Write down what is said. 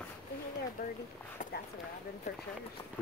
Come here, birdie. That's a robin for sure.